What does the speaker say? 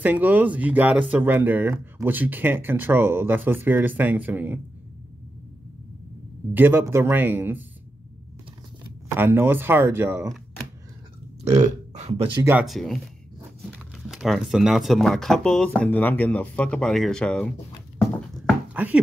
Singles, you gotta surrender what you can't control. That's what Spirit is saying to me. Give up the reins. I know it's hard, y'all, but you got to. All right, so now to my couples, and then I'm getting the fuck up out of here, child. I keep